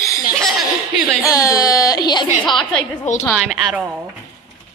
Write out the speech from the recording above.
He's like, He hasn't talked like this whole time at all.